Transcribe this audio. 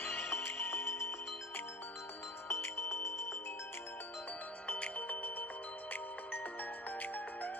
(no speech)